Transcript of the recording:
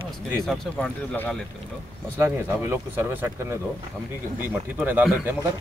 उसके हिसाब से बाउंड्री लगा लेते हैं लोग। मसला नहीं है साहब, ये लोग को सर्वे सेट करने दो। हम भी मट्टी तो नहीं डाल रहे थे, मगर।